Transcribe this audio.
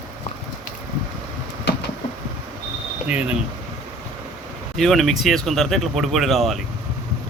ఈ విధంగా ఇదిగోండి, మిక్సీ చేసుకున్న తర్వాత ఇట్లా పొడి పొడి రావాలి.